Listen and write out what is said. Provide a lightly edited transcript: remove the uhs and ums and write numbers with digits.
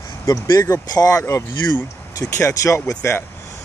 The bigger part of you to catch up with that.